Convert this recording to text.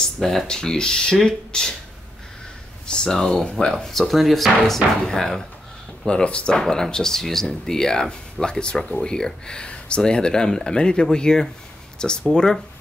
That you should. So, well, so plenty of space if you have a lot of stuff, but I'm just using the luggage rack over here. So they have the diamond amenity over here, just water.